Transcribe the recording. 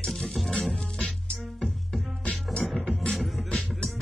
This.